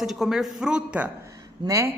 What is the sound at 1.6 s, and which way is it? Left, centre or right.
Speech, right.